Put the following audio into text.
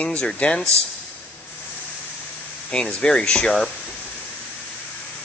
Wings are dense. Paint is very sharp.